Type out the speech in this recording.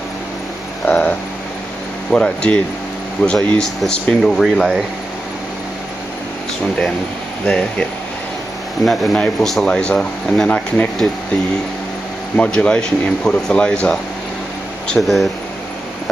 What I did was I used the spindle relay, this one down there, yeah, and that enables the laser, and then I connected the modulation input of the laser to the